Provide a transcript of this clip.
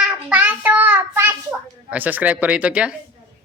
Subscribe કરો તો ક્યાં?